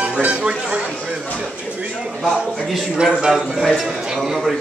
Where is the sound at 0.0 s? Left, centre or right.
Right.